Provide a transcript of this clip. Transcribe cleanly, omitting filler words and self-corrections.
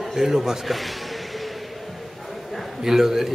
Es lo más caro. Y